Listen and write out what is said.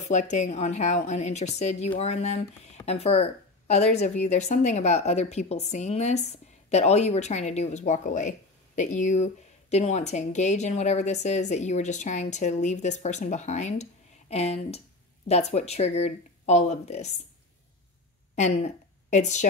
Reflecting on how uninterested you are in them. And for others of you, there's something about other people seeing this that all you were trying to do was walk away, that you didn't want to engage in whatever this is, that you were just trying to leave this person behind. And that's what triggered all of this. And it's